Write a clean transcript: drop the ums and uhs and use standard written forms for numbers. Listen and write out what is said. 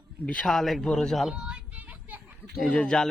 বিশাল এক বড় জাল, এই যে জাল।